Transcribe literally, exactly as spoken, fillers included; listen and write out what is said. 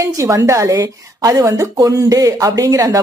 வந்தாலே அது வந்து கொண்டு அப்படிங்கிற அந்த.